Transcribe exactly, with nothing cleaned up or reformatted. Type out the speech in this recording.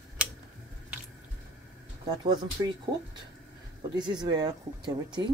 That wasn't pre-cooked, but this is where I cooked everything.